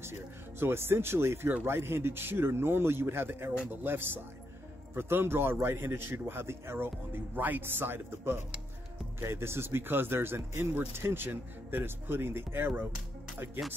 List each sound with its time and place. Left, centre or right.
0.0 s a man's voice: right
7.3 s a man's voice: right